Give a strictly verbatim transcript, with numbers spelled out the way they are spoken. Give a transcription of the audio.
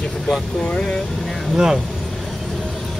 Gebakken hoor. Nou.